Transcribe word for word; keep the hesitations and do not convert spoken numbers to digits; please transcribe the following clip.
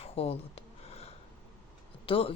Холод. То.